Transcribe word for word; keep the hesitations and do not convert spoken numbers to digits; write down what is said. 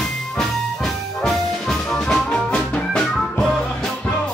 Lord, I have